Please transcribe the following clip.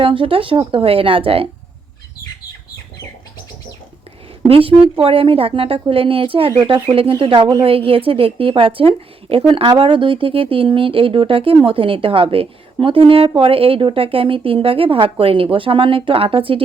অংশটা শক্ত হয়ে না যায়। 20 মিনিট পরে আমি ঢাকনাটা খুলে নিয়েছি আর ডোটা ফুলে কিন্তু ডাবল হয়ে গিয়েছে, দেখতেই পাচ্ছেন। এখন আবারও 2 থেকে 3 মিনিট এই ডোটাকে মথে নিতে হবে। মথে নেওয়ার পরে এই ডোটাকে আমি 3 ভাগে ভাগ করে নিব। সামান্য একটু আটা ছিটিয়ে।